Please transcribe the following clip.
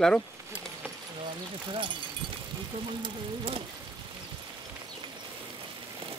Claro. Pero había que esperar. ¿Viste el molino que hay ahí, vale?